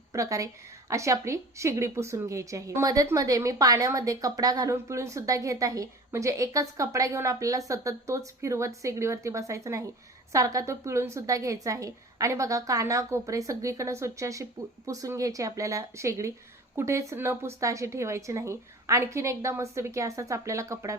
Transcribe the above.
प्रकारे अशी आपली शेगडी पुसून घ्यायची आहे. मदतमध्ये मी पाण्यामध्ये कपडा घालून पिळून सुद्धा घेत आहे. म्हणजे एकच कपडा घेऊन आपल्याला सतत तोच फिरवत शेगडीवरती बसायचं नाही, सारखा तो पिळून सुद्धा घ्यायचा आहे. आणि बघा, काना कोपरे सगळीकडे स्वच्छ अशी पुसून घ्यायची आपल्याला शेगडी, कुठेच न पुसता अशी ठेवायची नाही. आणखीन एकदा मस्तपैकी असाच आपल्याला कपडा.